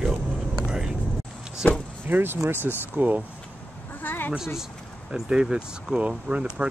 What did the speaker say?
Go. All right. So here's Marissa's school. Marissa's and David's school. We're in the park.